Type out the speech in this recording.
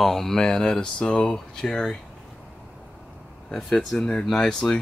Oh man, that is so cherry. That fits in there nicely.